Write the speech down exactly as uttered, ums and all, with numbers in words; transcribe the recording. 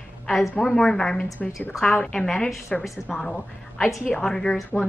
As more and more environments move to the cloud and managed services model, I T auditors will